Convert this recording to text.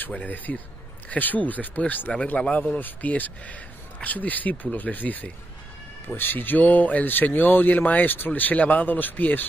Suele decir. Jesús, después de haber lavado los pies a sus discípulos, les dice: pues si yo, el Señor y el Maestro, les he lavado los pies,